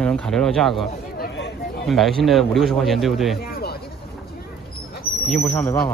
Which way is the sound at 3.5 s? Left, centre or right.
Left.